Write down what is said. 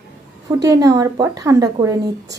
ফুটিয়ে নেওয়ার পর ঠান্ডা করে নিচ্ছি।